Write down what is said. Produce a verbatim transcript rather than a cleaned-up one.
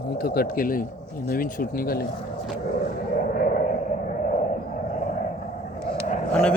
इथं कट केलं आहे, नवीन शूट निघाले. हा नवीन.